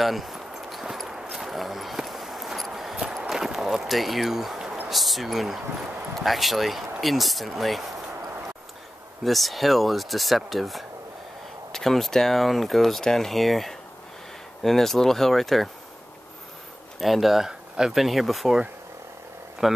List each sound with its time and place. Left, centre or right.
0.0 s a sound: centre
4.8 s speech: centre
9.2 s speech: centre
17.0 s speech: centre
19.6 s speech: centre